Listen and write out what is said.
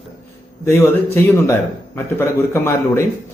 ദൈവം അത് ചെയ്യുന്നുണ്ടായിരുന്നു. മറ്റു പല ഗുരുക്കന്മാരിലൂടെയും.